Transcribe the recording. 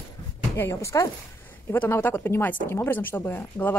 Я ее опускаю, и вот она вот так вот поднимается таким образом, чтобы голова